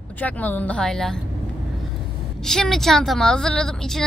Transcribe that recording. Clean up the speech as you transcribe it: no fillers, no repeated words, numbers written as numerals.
Uçak modunda hala. Şimdi çantamı hazırladım. İçine